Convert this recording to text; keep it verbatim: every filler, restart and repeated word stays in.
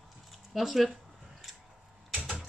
So sweet.